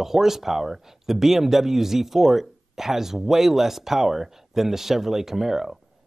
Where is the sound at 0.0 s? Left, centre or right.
Centre.